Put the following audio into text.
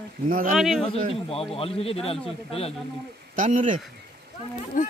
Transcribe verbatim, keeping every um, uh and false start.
अनि नजाने। हलिसक्यो, धेरै हालिसक्यो, धेरै हालिसक्यो। तान्नु रे।